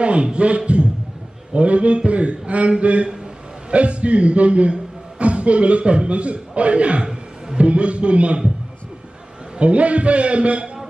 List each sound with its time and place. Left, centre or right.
0.0 s a man's voice: right
9.6 s a man's voice: right